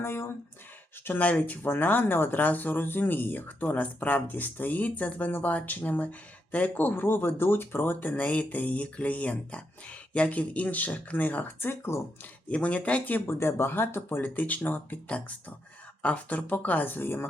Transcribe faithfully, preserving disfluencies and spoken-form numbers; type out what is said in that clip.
Що навіть вона не одразу розуміє, хто насправді стоїть за звинуваченнями та яку гру ведуть проти неї та її клієнта. Як і в інших книгах циклу, в "Імунітеті" буде багато політичного підтексту. Автор показує.